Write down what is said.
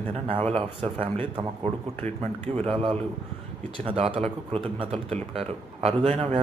Naval officer family తమ కొడుకు ట్రీట్మెంట్కి విరాళాలు ఇచ్చిన దాతలకు కృతజ్ఞతలు తెలిపారు. అరుదైన వ్యాధి.